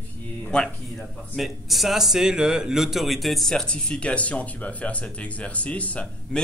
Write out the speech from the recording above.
Ouais. À qui il appartient. Mais ça, c'est l'autorité de certification qui va faire cet exercice. Mais